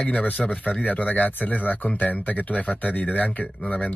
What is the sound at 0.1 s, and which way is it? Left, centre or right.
Speech, left.